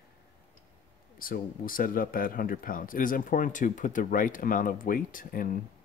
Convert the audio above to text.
So we'll set it up at 100 pounds. It is important to put the right amount of weight in.